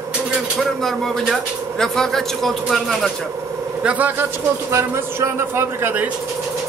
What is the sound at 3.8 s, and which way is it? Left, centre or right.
A man's voice, centre.